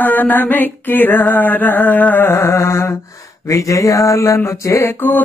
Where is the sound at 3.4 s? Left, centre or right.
Left.